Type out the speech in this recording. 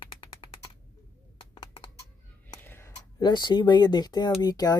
Let's see भाई, ये देखते हैं अभी क्या।